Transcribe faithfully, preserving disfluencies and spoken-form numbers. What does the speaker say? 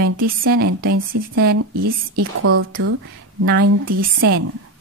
twenty cent and twenty cent is equal to ninety cent.